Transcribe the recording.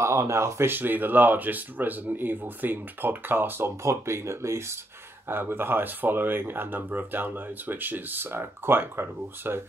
Are now officially the largest Resident Evil themed podcast on Podbean, at least, with the highest following and number of downloads, which is quite incredible. So